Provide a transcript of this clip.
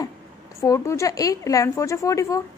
4 2 जा 8, 11 4 जा 44।